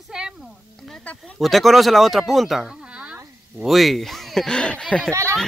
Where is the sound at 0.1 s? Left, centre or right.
Centre.